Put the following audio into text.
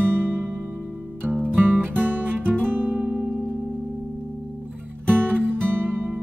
(no speech)